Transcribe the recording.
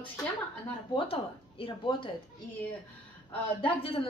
Схема, она работала и работает. И да, где-то.